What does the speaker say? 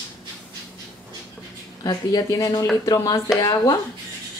Aquí ya tienen un litro más de agua.